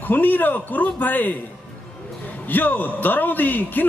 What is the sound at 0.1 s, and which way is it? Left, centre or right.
A man's voice, left.